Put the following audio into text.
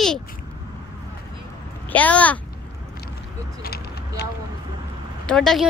क्या हुआ? क्या हुआ? टमाटर क्यों?